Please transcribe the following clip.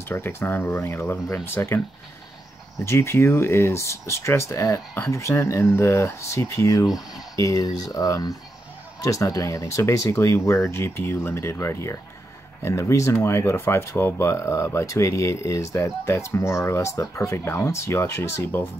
DirectX 9, we're running at 11 frames a second. The GPU is stressed at 100% and the CPU is just not doing anything. So basically we're GPU limited right here. And the reason why I go to 512 by 288 is that that's more or less the perfect balance. You'll actually see both of